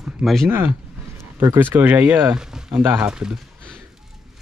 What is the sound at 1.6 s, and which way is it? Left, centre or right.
Speech, right.